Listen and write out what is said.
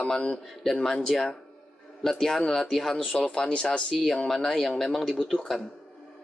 Dan manja, latihan-latihan solvanisasi yang mana yang memang dibutuhkan.